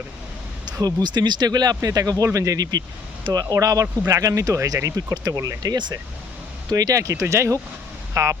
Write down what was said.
তো বুঝতে মিস্টেক হলে আপনি তাকে বলবেন যে রিপিট, তো ওরা আবার খুব রাগান্বিত হয়ে যায় রিপিট করতে বললে, ঠিক আছে? তো এটা আর কি। তো যাই হোক।